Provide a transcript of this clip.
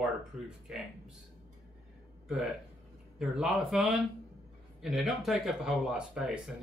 Waterproof games. But they're a lot of fun, and they don't take up a whole lot of space. And